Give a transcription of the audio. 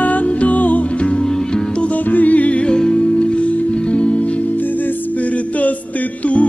Todavía te despertaste tú.